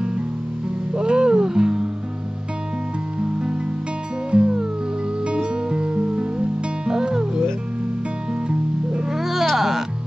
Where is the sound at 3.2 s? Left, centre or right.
Right.